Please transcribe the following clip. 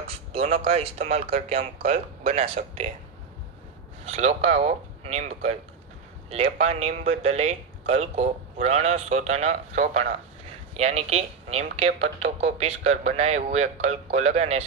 दोनों का इस्तेमाल करके हम कल्क बना सकते हैं। श्लोका ऑफ नीम कल्क। लेपा नीम्ब दले कल्को व्रण शोधन रोपण, यानी कि नीम के पत्तों को पीसकर बनाए हुए कल्क को लगाने।